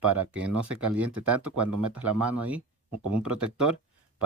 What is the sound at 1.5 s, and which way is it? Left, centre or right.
Speech, right.